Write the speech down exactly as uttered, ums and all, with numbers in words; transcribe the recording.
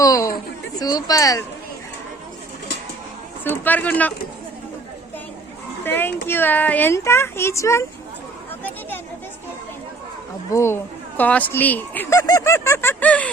Super సూపర్గా ఉన్నావు. Thank you. ఎంత ఈచ్ వన్? ఒకటి ten rupees. అబ్బో, కాస్ట్లీ.